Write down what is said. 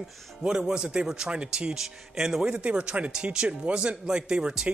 What it was that they were trying to teach, and the way that they were trying to teach it wasn't like they were taking